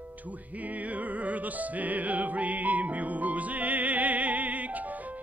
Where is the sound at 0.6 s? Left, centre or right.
Right.